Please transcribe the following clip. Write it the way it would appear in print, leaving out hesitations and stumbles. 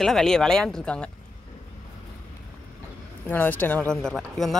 எல்லாம் வெளியே விளையாண்டுருக்காங்க. இவனை வச்சுட்டு என்ன பண்ணுறதுன்னு தெரியல. இவன் தான்.